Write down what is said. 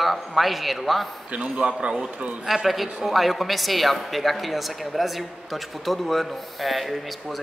Mais dinheiro lá. Porque não doar pra outros. É, pra que. Aí eu comecei a pegar criança aqui no Brasil. Então, tipo, todo ano, eu e minha esposa,